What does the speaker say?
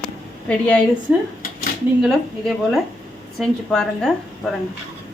Ready ஆயிடுச்சு. நீங்களும் இதே போல் செஞ்சு பாருங்கள். பாருங்கள்.